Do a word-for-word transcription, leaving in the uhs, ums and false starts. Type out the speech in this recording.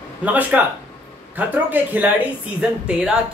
नमस्कार। खतरों के खिलाड़ी सीजन तेरह।